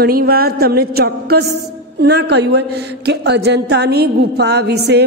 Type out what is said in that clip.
ઘણીવાર તમને ચોક્કસ ના કહ્યું હોય કે અજંતાની ગુફા વિશે.